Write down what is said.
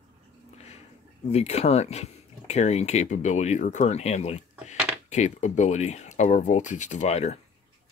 The current carrying capability or current handling capability of our voltage divider.